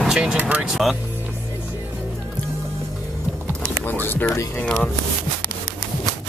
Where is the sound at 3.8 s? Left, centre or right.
Left.